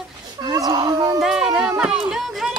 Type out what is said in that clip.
हजुर हुँदा रमाइलो।